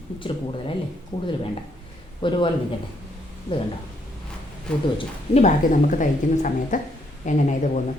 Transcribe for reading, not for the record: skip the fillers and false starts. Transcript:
ഇച്ചിരി കൂടുതലല്ലേ, കൂടുതൽ വേണ്ട, ഒരുപോലെ നിൽക്കട്ടെ. ഇത് കണ്ടോ, തൂത്ത് വെച്ചു. ഇനി ബാക്കി നമുക്ക് തയ്ക്കുന്ന സമയത്ത് എങ്ങനെ ഇത് പോകുന്നു.